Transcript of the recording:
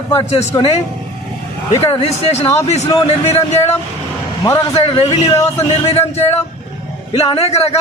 ఏర్పాటు చేసుకుని ఇక్కడ రిజిస్ట్రేషన్ ఆఫీసును నిర్వీర్యం చేయడం, మరొక సైడ్ రెవెన్యూ వ్యవస్థను నిర్వీర్యం చేయడం, ఇలా అనేక రకాల.